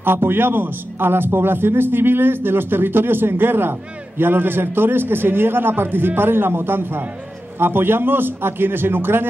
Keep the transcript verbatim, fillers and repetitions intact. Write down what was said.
Apoyamos a las poblaciones civiles de los territorios en guerra y a los desertores que se niegan a participar en la matanza. Apoyamos a quienes en Ucrania.